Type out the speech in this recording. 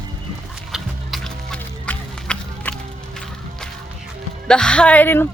The hiding